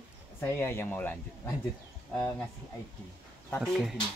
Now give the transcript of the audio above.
Saya yang mau lanjut ngasih ID. Tapi gini.